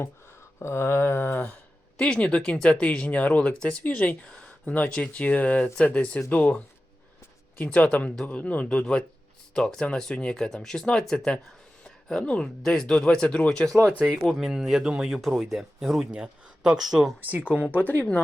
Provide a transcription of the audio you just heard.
Тижні, до кінця тижня. Ролик це свіжий. Значить, це десь до кінця там, ну, до 20, так, це в нас сьогодні яке там 16. Ну, десь до 22 числа цей обмін, я думаю, пройде грудня. Так що всі, кому потрібно.